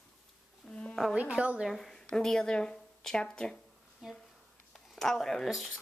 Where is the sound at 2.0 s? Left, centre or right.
Centre.